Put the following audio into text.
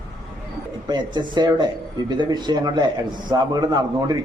ഇപ്പം HSAയുടെ വിവിധ വിഷയങ്ങളുടെ എക്സാമുകൾ നടന്നുകൊണ്ടിരിക്കും.